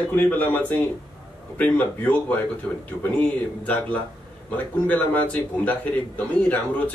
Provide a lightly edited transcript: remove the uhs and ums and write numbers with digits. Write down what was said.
कुनै बेलामा चाहिँ प्रेममा वियोग भएको थियो भने त्यो पनि जाग्ला। मलाई कुन बेलामा चाहिँ घुम्दाखेरि एकदमै राम्रो।